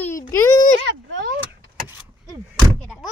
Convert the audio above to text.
Dude. Yeah, bro.